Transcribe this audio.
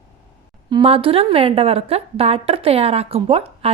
മധുരം വേണ്ടവർക്ക് ബാറ്റർ തയ്യാറാക്കുമ്പോൾ